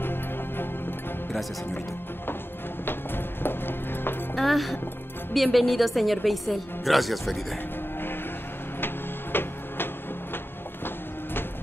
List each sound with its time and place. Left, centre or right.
0.0 s music: left
3.4 s music: left
4.4 s a woman's voice: centre
8.8 s music: left